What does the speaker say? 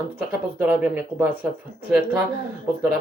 Antczaka, pozdrawiam Jakuba Szewczyka, pozdrawiam.